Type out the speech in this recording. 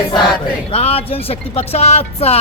प्रहार जनशक्ती पक्षाचा.